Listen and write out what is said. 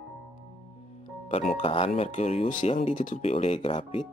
Permukaan Merkurius yang ditutupi oleh grafit